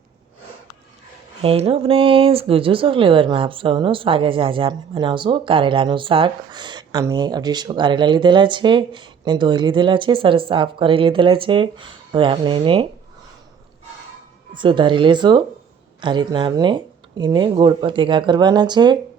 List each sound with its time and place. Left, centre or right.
1.4 s speech: right
14.5 s speech: centre